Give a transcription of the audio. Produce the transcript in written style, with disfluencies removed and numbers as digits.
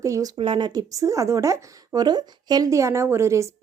யூஸ்ஃபுல்லான டிப்ஸு, அதோட ஒரு ஹெல்த்தியான ஒரு ரெசிபி.